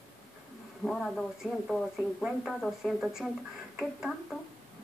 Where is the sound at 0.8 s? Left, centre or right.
Centre.